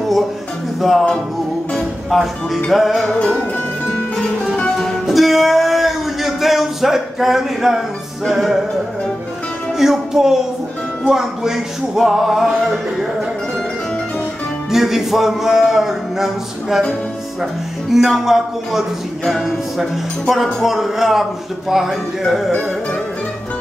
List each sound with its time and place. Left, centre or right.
0.7 s music: centre
2.0 s speech: centre
3.2 s music: left
4.7 s music: centre
8.3 s speech: centre
9.8 s music: centre
14.7 s speech: centre
17.9 s speech: centre